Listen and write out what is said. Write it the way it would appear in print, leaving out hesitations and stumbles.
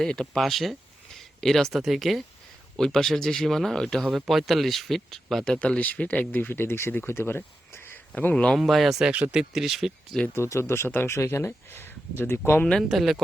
এটা পাশে এই রাস্তা থেকে ওই পাশের যে সীমানা ওইটা হবে 45 ফিট বা 43 ফিট, 1-2 ফিট এদিক সেদিক হতে পারে। এবং লম্বায় আছে 133 ফিট, যেহেতু 14% এখানে। যদি কম নেন তাহলে।